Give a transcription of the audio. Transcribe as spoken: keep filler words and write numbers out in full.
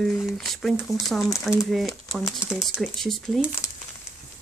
Sprinkle some over it onto the scratches, please.